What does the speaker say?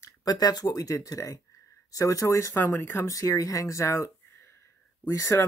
But that's what we did today. So it's always fun when he comes here, he hangs out. We sit on